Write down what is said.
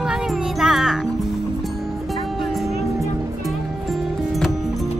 입니다.